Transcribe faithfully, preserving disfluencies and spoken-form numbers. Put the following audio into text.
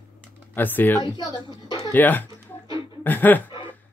I see it. Oh, you killed him. Yeah.